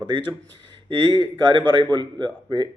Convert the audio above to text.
പ്രത്യേകിച്ചും ഈ കാര്യം പറയുമ്പോൾ.